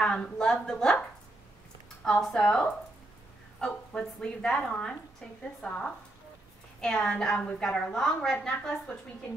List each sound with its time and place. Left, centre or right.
0.0 s a woman's voice: centre
2.0 s a woman's voice: centre